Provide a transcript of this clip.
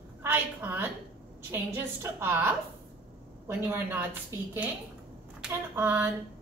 Icon changes to off when you are not speaking and on.